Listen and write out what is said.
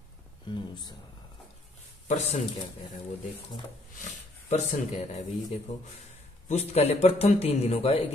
अनुसार प्रश्न क्या कह रहा है वो देखो। प्रश्न कह रहा है भाई देखो, पुस्तकालय प्रथम 3 दिनों का एक।